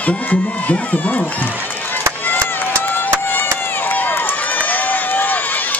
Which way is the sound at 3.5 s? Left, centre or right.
Left.